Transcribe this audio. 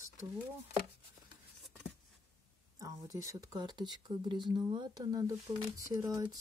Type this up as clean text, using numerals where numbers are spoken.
А вот здесь вот карточка грязновата, надо повытирать.